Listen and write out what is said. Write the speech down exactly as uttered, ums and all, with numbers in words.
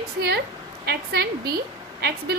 Here X and B, X belongs.